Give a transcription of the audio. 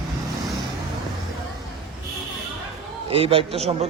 এই বাইকটা সম্পর্কে।